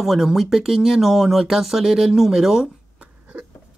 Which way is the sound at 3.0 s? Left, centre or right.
Right.